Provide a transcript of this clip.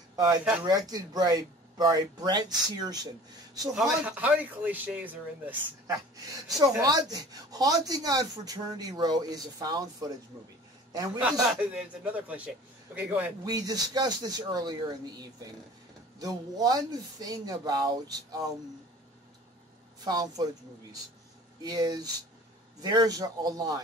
Directed by Brent Searson. So how many cliches are in this? So Haunting on Fraternity Row is a found footage movie. And there's another cliche. Okay, go ahead. We discussed this earlier in the evening. The one thing about found footage movies is there's a line.